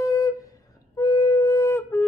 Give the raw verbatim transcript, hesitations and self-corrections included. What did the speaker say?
(no speech)